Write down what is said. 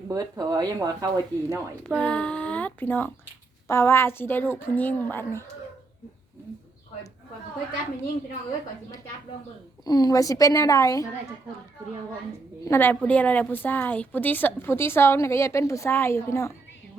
เบิดเผยยังว่าเข้าว่าจีหน่อย ปาดพี่น้องป้าว่าอาจสิได้ลูกผู้หญิงบัดนี้ ข่อยบ่เคยจับแม่ยิ่งพี่น้องเอ้ยข่อยสิมาจับลองเบิ่ง ว่าสิเป็นแนวใด แล้วได้จะคนผู้เดียวว่า แนวใดผู้เดียวแนวใดผู้ชายผู้ที่สองนี่ก็ยังเป็นผู้ชายอยู่พี่น้อง